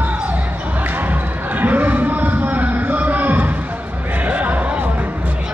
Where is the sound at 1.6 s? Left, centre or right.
Right.